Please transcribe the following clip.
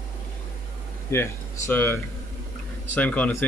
Yeah, so same kind of thing.